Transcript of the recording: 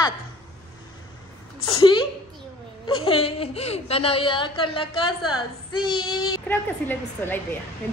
¿Sí? La Navidad acá en la casa, sí. Creo que sí le gustó la idea.